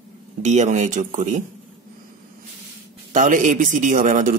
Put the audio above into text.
D এবং এ যোগ করি, তাহলে ABCD হবে আমাদের।